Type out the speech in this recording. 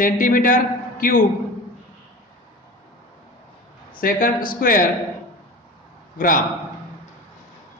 Centimeter cube second square gram.